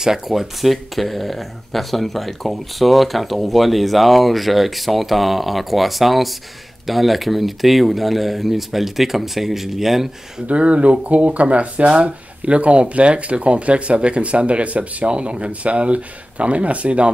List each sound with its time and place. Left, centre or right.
0.3 s speech: centre
10.4 s speech: right